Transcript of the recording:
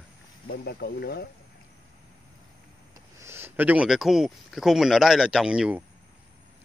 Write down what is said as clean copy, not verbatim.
Bên Ba Cự nữa. Nói chung là cái khu mình ở đây là trồng nhiều.